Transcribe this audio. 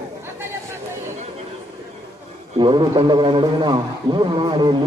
ಎರಡು ತಂಡಗಳ ನಡುವಿನ ಈ ಹಣಾಹಣಿಯಲ್ಲಿ.